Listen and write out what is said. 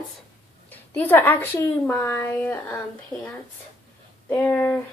These are actually my pants. They're